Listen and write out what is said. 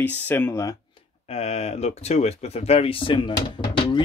Similar look to it, with a very similar.